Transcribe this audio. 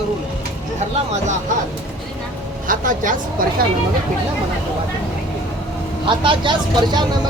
करून धरला माझा हात, हाताच्या स्पर्शानं मग पेटल्या मनात वात, हाताच्या स्पर्शानं.